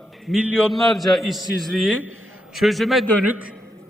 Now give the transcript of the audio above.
Milyonlarca işsizliği çözüme dönük.